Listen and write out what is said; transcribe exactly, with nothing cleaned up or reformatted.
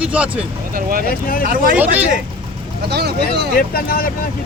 কিছু আছে। গ্রেপ্তার না হলে আপনারা কি?